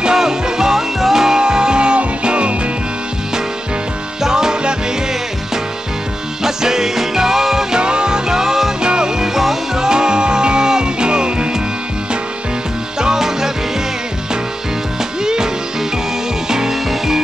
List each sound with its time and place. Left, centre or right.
0.0 s music: centre
1.4 s music: right
4.2 s music: right
6.4 s music: centre
7.7 s music: right
8.8 s music: right; by 9.6 s centre
9.8 s music: right
13.0 s music: centre
15.2 s music: right